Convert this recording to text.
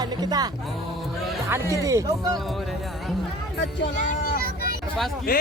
निकिता आणि किती?